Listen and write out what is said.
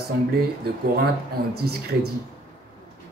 L'assemblée de Corinthe en discrédit.